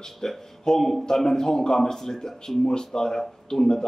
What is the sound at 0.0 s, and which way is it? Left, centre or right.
Speech, centre.